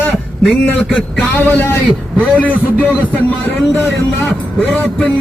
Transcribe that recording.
നിങ്ങൾക്ക് കാവലായി പോലീസ് ഉദ്യോഗസ്ഥന്മാരുണ്ട് എന്ന ഉറപ്പിൻ.